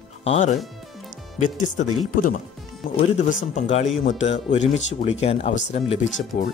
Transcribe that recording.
6. വ്യത്യസ്തതയിൽ പുതുമ. ഒരു ദിവസം പങ്കാളിയുമൊത്ത് ഒരുമിച്ച് കുളിക്കാൻ അവസരം ലഭിച്ചപ്പോൾ.